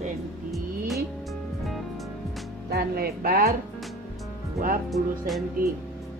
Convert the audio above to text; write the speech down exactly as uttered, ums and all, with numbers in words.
sentimeter dan lebar dua puluh sentimeter.